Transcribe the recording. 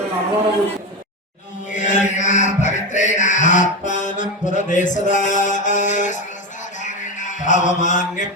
పవిత్రేణ ఆత్మానం పురదే సదా పావమాన్య.